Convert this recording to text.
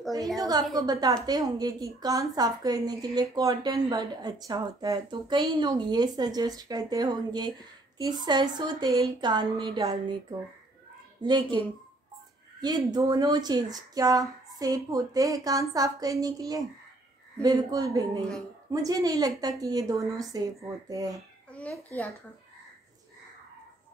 कई लोग आपको बताते होंगे कि कान साफ करने के लिए कॉटन बड अच्छा होता है, तो कई लोग ये सजेस्ट करते होंगे कि सरसों तेल कान में डालने को, लेकिन ये दोनों चीज़ क्या सेफ होते हैं कान साफ करने के लिए? बिल्कुल भी नहीं। मुझे नहीं लगता कि ये दोनों सेफ होते हैं। हमने किया था।